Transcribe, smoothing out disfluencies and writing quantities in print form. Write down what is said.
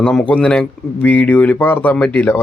നമുക്കൊന്നിനെ വീഡിയോയിൽ പകർത്താൻ പറ്റിയില്ല.